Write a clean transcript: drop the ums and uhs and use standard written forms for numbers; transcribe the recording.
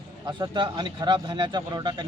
अस्वच्छ आणि खराब धान्याचा पुरवठा.